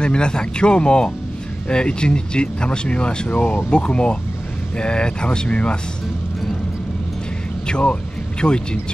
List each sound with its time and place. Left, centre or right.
0.0 s speech: left
7.6 s speech: left